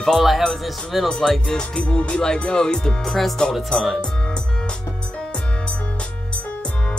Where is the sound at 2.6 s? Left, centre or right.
Centre.